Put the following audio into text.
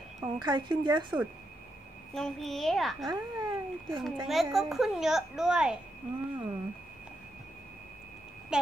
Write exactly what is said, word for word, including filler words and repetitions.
ของใครขึ้นเยอะสุด น้องพีชอ่ะ อ้ายเก่งจัง แม่ก็ขึ้นเยอะด้วย อืม